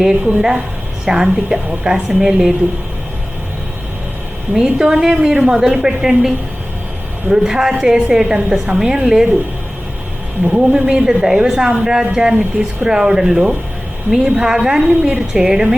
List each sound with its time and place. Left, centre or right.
0.3 s a woman's voice: centre
4.5 s a woman's voice: centre
10.4 s a woman's voice: centre